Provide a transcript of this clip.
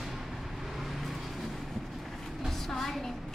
Solid.